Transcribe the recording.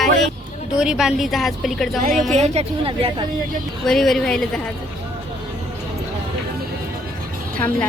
आहे. दोरी बांधली जहाज पलीकडे जाऊ नये म्हणून. वरी वरी व्हायला जहाज थांबला.